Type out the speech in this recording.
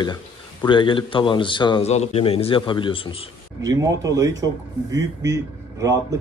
Buraya gelip tabağınızı, çanağınızı alıp yemeğinizi yapabiliyorsunuz. Remote olayı çok büyük bir rahatlık.